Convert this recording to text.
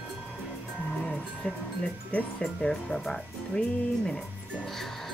I'm going to let this sit there for about 3 minutes.